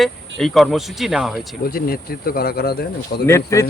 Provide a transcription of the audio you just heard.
এই কর্মসূচি নেওয়া হয়েছিল। বলছি নেতৃত্ব কারা কারা দেন? নেতৃত্ব।